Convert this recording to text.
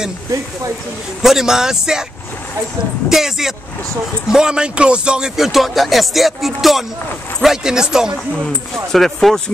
But the man said, there's it. More mine closed down. If you don't the estate, you done right in the storm. So they're forcing.